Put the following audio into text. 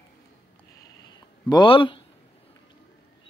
बोल।